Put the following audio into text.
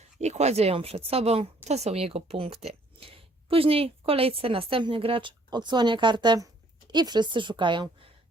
I kładzie ją przed sobą, to są jego punkty. Później w kolejce następny gracz odsłania kartę i wszyscy szukają.